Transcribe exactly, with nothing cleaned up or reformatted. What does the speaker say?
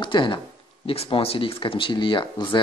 حتى هنا l'exponentielle x كتمشي ليا.